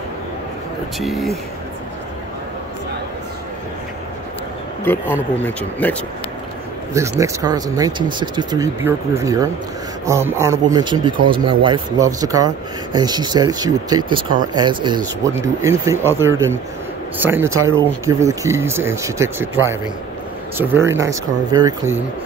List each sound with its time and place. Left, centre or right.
0.9 s speech: centre
4.8 s speech: centre
6.9 s speech: centre
17.6 s speech: right
17.8 s speech: centre